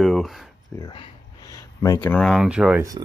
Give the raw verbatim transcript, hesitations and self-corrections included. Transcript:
If you're making wrong choices.